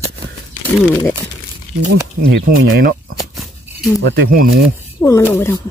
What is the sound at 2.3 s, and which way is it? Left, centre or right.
Speech, right.